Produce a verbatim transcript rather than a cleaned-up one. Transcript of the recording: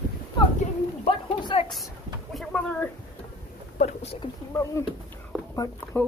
Fucking butthole sex with your mother. Butthole sex with your mom. Butthole.